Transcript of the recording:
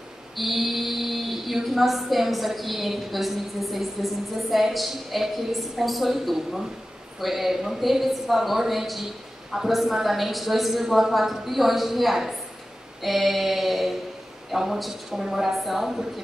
E o que nós temos aqui entre 2016 e 2017 é que ele se consolidou, manteve esse valor, né, de aproximadamente 2,4 bilhões de reais. É um motivo de comemoração, porque